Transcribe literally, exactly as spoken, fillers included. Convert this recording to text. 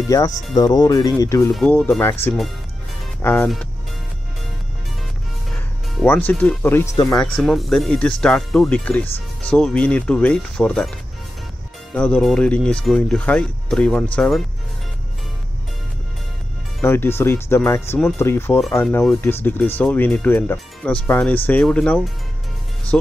Gas, the raw reading, it will go the maximum, and once it reach the maximum, then it is start to decrease. So we need to wait for that. Now the raw reading is going to high, three one seven. Now it is reached the maximum three four, and now it is decreased. So we need to enter. Now span is saved now. So